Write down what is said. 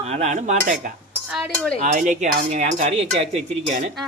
അതാണ് മാട്ടേക്ക. അടിപൊളി. അതിലേക്ക് ഞാൻ കറിയൊക്കെ ആക്കി വെച്ചിരിക്കുകയാണ്.